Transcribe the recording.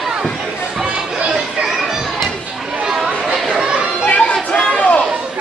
Get the turtle!